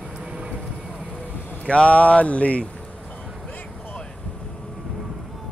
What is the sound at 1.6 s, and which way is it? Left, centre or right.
Speech, left.